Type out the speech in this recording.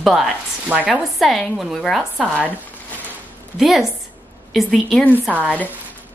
But like I was saying when we were outside, this is the inside.